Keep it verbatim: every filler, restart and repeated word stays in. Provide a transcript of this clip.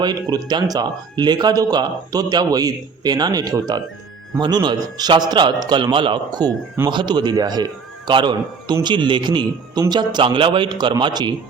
वाईट कृत्यांचा लेखाजोखा तो त्या वहीत पेनाने ठेवतात. म्हणूनच शास्त्रात कलमाला खूप महत्त्व दिले आहे, कारण तुमची लेखणी तुमच्या चांगल्या वाईट कर्माची.